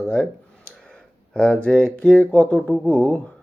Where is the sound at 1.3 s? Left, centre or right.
Centre.